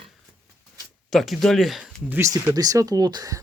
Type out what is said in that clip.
Так, і далі 250 лот.